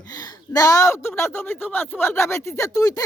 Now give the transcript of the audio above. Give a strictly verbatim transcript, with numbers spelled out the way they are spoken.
দাও তোমরা জমি, তোমার সুয়ালটা বেঁচেছে তুই।